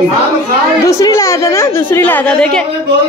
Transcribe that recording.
दूसरी लाया था ना, दूसरी लाया था, देखे।